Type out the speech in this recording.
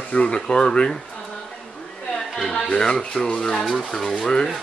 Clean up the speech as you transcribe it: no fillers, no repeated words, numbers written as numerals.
Doing the carving, and Janice over there working away.